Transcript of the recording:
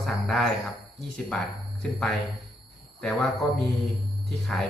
สั่งได้ครับ 20 บาทขึ้นไป แต่ว่าก็มีที่ขาย